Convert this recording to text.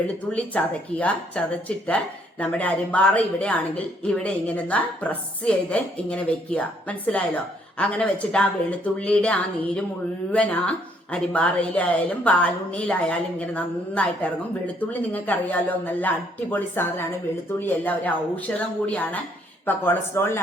വെളുത്തുള്ളി ചതയ്ക്കുക. ചതച്ചിട്ട് നമ്മുടെ അരിമ്പാറ ഇവിടെ ആണെങ്കിൽ ഇവിടെ ഇങ്ങനെ ഒന്ന് പ്രസ് ചെയ്ത് ഇങ്ങനെ വെക്കുക. മനസ്സിലായല്ലോ? അങ്ങനെ വെച്ചിട്ട് ആ വെളുത്തുള്ളിയുടെ ആ നീര് മുഴുവൻ ആ അരിമ്പാറയിലായാലും പാലുണ്ണിയിലായാലും ഇങ്ങനെ നന്നായിട്ട് ഇറങ്ങും. വെളുത്തുള്ളി നിങ്ങൾക്കറിയാലോ, നല്ല അടിപൊളി സാധനമാണ്. വെളുത്തുള്ളി എല്ലാം ഒരു ഔഷധം കൂടിയാണ്. ഇപ്പൊ കൊളസ്ട്രോളിന്.